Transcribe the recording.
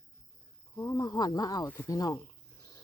โอ้ มาฮ้อนมาเอาแต่พี่น้อง